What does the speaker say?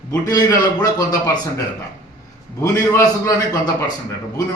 బుట్టి లీడర్లకు కూడా కొంత పర్సంటేజ్ అట, భూ నిర్వాసితులని కొంత పర్సెంటేజ్ అట. భూ.